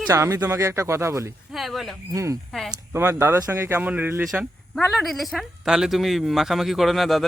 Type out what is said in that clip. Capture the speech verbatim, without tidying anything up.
আচ্ছা, আমি তোমাকে একটা কথা বলি। হ্যাঁ, বলো। হুম। হ্যাঁ। তোমার দাদার সঙ্গে কেমন রিলেশন? ভালো রিলেশন। তাহলে তুমি মাখামাখি করো না দাদা।